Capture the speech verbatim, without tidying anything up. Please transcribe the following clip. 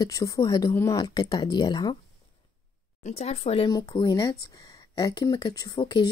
كتشوفوا هادو هما القطع ديالها. نتعرفوا على المكونات. آه كما كتشوفوا كيجي.